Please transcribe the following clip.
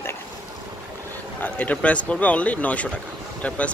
দেখেন, আর এটার প্রাইস পড়বে অনলি 900 টাকা। এটার প্রাইস।